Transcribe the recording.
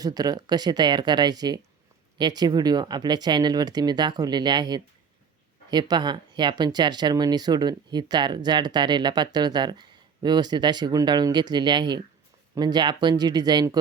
सूत्र कसे तयार करायचे याचे व्हिडिओ आपल्या चॅनलवरती मी दाखवलेले आहेत. हे पहा, हे आपण चार चार मणी सोडून ही तार जाड तारेला पातळ तार व्यवस्थित अशी गुंडाळून घेतलेली आहे. म्हणजे आपण जी डिझाईन